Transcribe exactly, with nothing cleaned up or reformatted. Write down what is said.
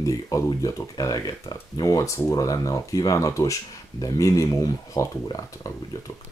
Mindig aludjatok eleget, tehát nyolc óra lenne a kívánatos, de minimum hat órát aludjatok.